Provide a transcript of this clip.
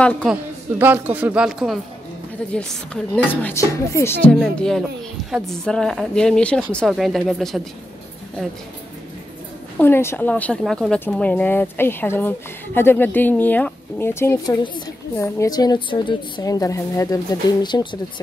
البالكون في البالكون هذا ديال السقف البنات، ما فيهش الثمن ديالو. هاد الزرع ديال 245 درهم البنات هادي. وهنا ان شاء الله غنشارك معكم البنات الموينات اي حاجة. المهم هادو البنات دايرين 299 درهم. هادو البنات دايرين 299.